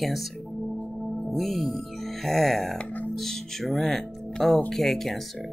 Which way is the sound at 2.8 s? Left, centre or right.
Left.